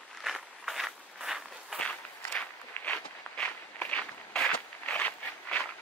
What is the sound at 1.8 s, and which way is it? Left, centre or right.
Walk, left.